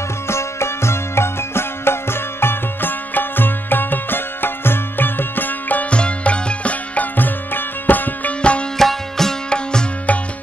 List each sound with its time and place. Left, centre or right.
0.3 s music: left; by 8.6 s centre
8.7 s music: centre